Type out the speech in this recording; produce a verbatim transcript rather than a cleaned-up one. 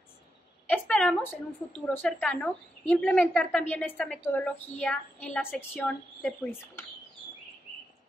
Esperamos en un futuro cercano implementar también esta metodología en la sección de preschool.